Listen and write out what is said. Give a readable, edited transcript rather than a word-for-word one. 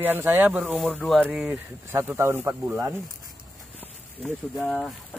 Durian saya berumur 1 tahun 4 bulan. Ini sudah.